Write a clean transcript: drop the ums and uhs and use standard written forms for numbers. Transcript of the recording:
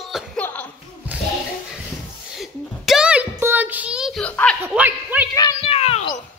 Die, Bugsy! Wait, wait, not now!